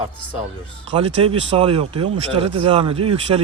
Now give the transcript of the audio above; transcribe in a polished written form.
Artış sağlıyoruz. Kaliteyi biz sağlıyor diyor. Müşteri de devam ediyor. Yükseliyor.